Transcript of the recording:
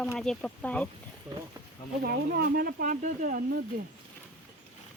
माझे पप्पा आहेत. भाऊ, आम्हाला पाठ अन्न दे.